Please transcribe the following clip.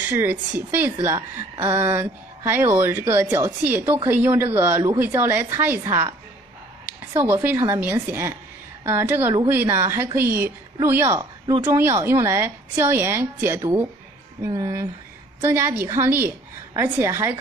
是起痱子了，还有这个脚气，都可以用这个芦荟胶来擦一擦，效果非常的明显。这个芦荟呢还可以入药、入中药，用来消炎解毒，增加抵抗力，而且还。